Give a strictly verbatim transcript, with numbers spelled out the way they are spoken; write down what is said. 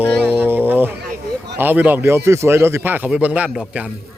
เอาพี่น้องเดี๋ยวสวยๆเดี๋ยวสิพาเขาไปเบิ่งร้านดอกจัน